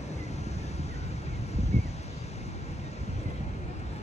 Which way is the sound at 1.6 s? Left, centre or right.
Left.